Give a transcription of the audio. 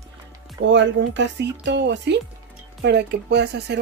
O algún casito o así, para que puedas hacer.